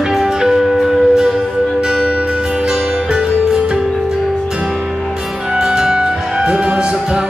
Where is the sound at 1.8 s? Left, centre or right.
Centre.